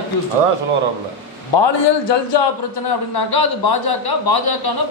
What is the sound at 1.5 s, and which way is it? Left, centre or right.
A man's voice, left.